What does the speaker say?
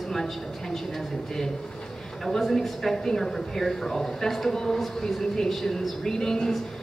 Much attention as it did. I wasn't expecting or prepared for all the festivals, presentations, readings,